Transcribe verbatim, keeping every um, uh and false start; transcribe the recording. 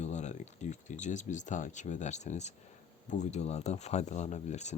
Videolara yükleyeceğiz. Bizi takip ederseniz bu videolardan faydalanabilirsiniz.